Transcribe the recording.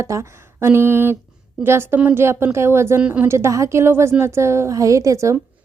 आता. आणि जास्त म्हणजे आपण काय वजन म्हणजे 10 किलो वजनाचं आहे त्याचं.